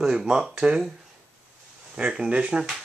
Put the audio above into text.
Mach 2 air conditioner.